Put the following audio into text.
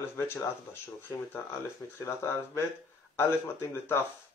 ב' של אתב"ש, שלוקחים את האלף מתחילת האלף ב', א' מתאים לת'.